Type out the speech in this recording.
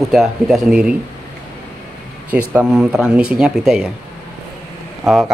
Udah beda sendiri, sistem transmisinya beda ya.